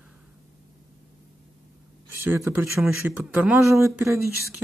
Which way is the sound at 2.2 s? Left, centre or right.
Centre.